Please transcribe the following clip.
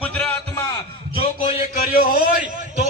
ગુજરાતમાં જો કોઈએ કર્યો હોય તો.